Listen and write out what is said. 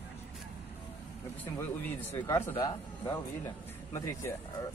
Допустим, вы увидели свою карту, да? Да, увидели. Смотрите,